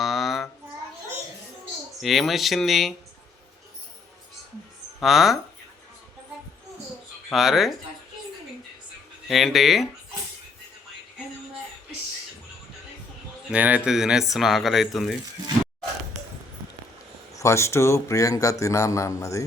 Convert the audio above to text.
ఏమొచ్చింది? అరే ఏంటి? నేనైతే తినేస్తున్నా, ఆకలి అవుతుంది. ఫస్ట్ ప్రియాంక తినాన్న అన్నది.